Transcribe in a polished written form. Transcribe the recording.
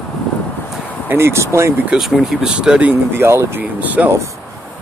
And he explained because when he was studying theology himself,